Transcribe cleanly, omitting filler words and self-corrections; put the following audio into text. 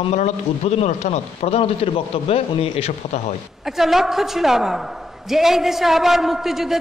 সম্মেলনত উদ্বোধনী অনুষ্ঠানত প্রধান অতিথির বক্তব্যে উনি এসব কথা হয়। একটা লক্ষ্য ছিল আমার যে এই দেশে আবার মুক্তিযুদ্ধের।